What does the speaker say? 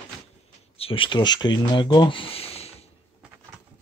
Coś troszkę innego.